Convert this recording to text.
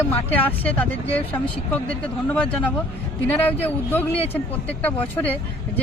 মাঠে আসছে তাদের যে আমি শিক্ষকদেরকে ধন্যবাদ জানাবো, তিনারাও যে উদ্যোগ নিয়েছেন প্রত্যেকটা বছরে যে।